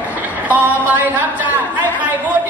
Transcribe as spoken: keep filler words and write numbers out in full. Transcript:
ต่อไปครับจะให้ใครพูด